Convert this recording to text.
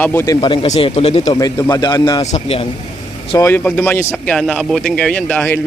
Abutin pa rin kasi tulad dito, may dumadaan na sakyan. So yung pag dumaan yung sakyan, naabutin kayo yan dahil